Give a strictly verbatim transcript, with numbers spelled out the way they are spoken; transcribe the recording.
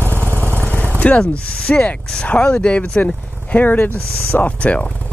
two thousand six Harley Davidson Heritage Softail.